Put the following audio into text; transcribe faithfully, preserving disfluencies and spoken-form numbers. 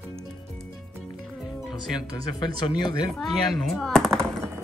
Lo siento, ese fue el sonido del piano.